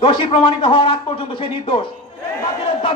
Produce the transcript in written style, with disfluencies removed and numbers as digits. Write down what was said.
দোষী প্রমাণিত হওয়ার আগ পর্যন্ত সে নির্দোষ।